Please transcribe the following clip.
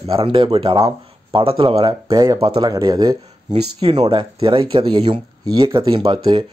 மிரண்டே போயிட்டாராம். படத்தில் வர பேயை பார்த்தெல்லாம் கிடையாது, மிஸ்கினோட திரைக்கதையையும் இயக்கத்தையும் பார்த்து.